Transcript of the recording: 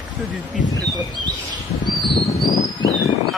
Кто здесь пить.